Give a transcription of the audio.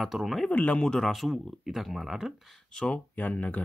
ጥሩ ነው። Even ለ mood ራሱ ይጠቅማል አይደል? So ያን ነገር።